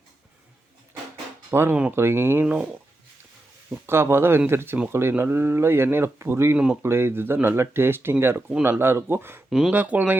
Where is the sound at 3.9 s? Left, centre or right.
Right.